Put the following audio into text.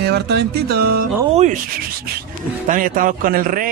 Departamentito. Uy. También estamos con el rey.